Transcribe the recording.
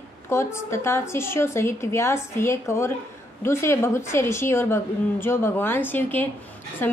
कौत्स तथा शिष्यों सहित व्यास, ये और दूसरे बहुत से ऋषि और जो भगवान शिव के।